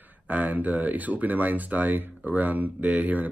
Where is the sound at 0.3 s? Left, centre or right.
Right.